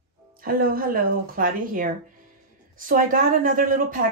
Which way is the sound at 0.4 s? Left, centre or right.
Right.